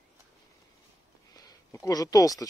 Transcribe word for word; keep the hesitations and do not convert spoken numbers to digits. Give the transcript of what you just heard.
Ну, кожа толстая.